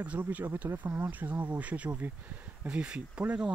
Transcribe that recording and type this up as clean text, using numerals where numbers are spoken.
Jak zrobić, aby telefon łączył z nową siecią Wi-Fi? Polega.